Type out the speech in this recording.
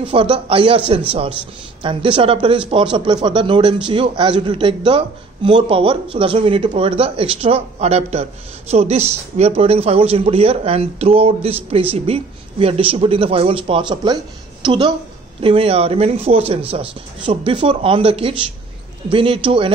For the IR sensors, and this adapter is power supply for the NodeMCU, as it will take the more power, so that's why we need to provide the extra adapter. So this we are providing 5 volts input here, and throughout this PCB we are distributing the 5 volts power supply to the remaining 4 sensors. So before on the kit, we need to